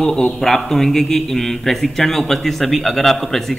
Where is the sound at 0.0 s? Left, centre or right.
Centre.